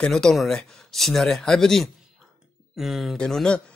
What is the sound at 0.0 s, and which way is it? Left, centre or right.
Speech, centre.